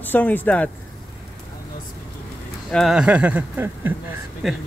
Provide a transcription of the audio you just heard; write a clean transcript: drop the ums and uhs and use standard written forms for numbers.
Song is that? I'm not speaking English. I'm not speaking.